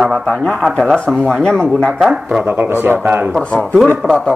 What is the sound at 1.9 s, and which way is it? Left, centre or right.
Speech, centre.